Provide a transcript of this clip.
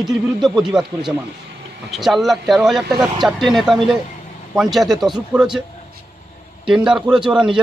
নীতির বিরুদ্ধে প্রতিবাদ করেছে মানুষ। 4,13,000 টাকা চারটে নেতা মিলে পঞ্চায়েতে তসরুপ করেছে, টেন্ডার করেছে ওরা নিজের।